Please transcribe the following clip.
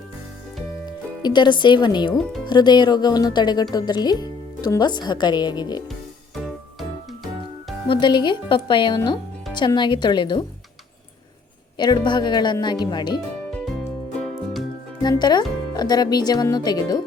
ಇದರ ಸೇವನೆಯು ಹೃದಯ ರೋಗವನ್ನು ತಡೆಗಟ್ಟುವುದರಲ್ಲಿ ತುಂಬ ಸಹಕಾರಿಯಾಗಿದೆ. ಮೊದಲಿಗೆ ಪಪ್ಪಾಯವನ್ನು ಚೆನ್ನಾಗಿ ತೊಳೆದು ಎರಡು ಭಾಗಗಳನ್ನಾಗಿ ಮಾಡಿ, ನಂತರ ಅದರ ಬೀಜವನ್ನು ತೆಗೆದು.